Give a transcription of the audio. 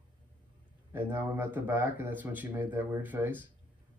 And now I'm at the back, and that's when she made that weird face.